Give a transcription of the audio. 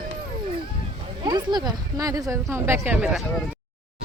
दिसलं का? नाही दिसायचं. Back camera.